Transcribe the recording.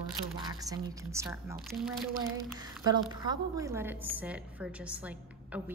Her wax and you can start melting right away, but I'll probably let it sit for just like a week.